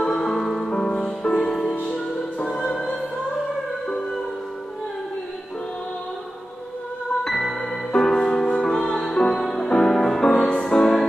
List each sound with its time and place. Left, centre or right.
0.0 s music: centre
0.7 s music: centre
7.2 s music: centre